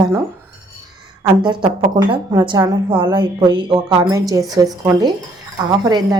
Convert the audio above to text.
అందరు తప్పకుండా మన ఛానల్ ఫాలో అయిపోయి ఒక కామెంట్ చేసేసుకోండి. ఆఫర్ ఏంటంటే.